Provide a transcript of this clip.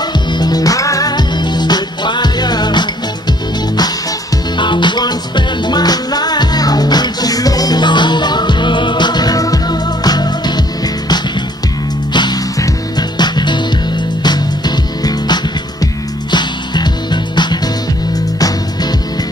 My sweet fire. I once spent my life with you.